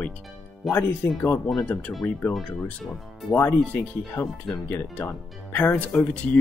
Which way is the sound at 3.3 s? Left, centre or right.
Left.